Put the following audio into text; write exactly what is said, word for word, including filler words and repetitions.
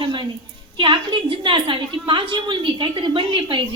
प्रमाणे की आपली जिद्द असावी की माझी मुलगी काहीतरी बनली पाहिजे.